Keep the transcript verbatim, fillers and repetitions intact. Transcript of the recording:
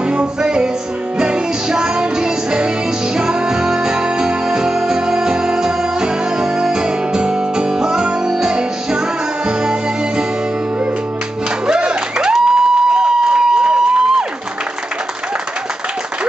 Your face, let it shine, just let it shine. Oh, let it shine.